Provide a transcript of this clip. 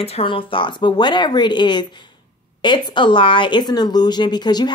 Internal thoughts. But whatever it is, it's a lie. It's an illusion because you